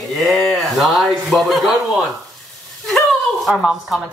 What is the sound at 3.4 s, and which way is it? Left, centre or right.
Speech, centre.